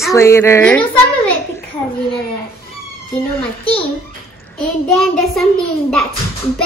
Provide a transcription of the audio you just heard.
Later. You know some of it because you know my theme. And then there's something that's